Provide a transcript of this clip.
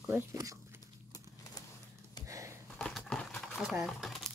Crispy. Okay.